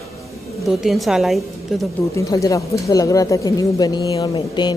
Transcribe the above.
2-3 साल आई तो 2-3 साल ज़रा ऐसा लग रहा था कि न्यू बनी है और मेंटेन।